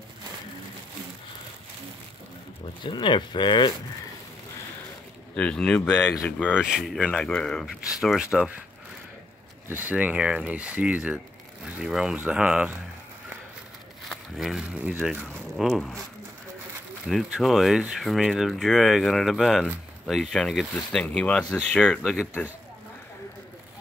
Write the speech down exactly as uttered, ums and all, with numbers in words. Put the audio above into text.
What's in there, ferret? There's new bags of grocery, or not grocery, store stuff just sitting here, and he sees it because he roams the house. And he's like, oh, new toys for me to drag under the bed. Like he's trying to get this thing. He wants this shirt. Look at this.